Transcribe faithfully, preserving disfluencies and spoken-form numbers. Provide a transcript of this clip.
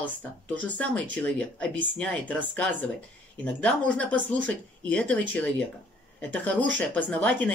То же самое человек объясняет, рассказывает. Иногда можно послушать и этого человека. Это хорошая, познавательная.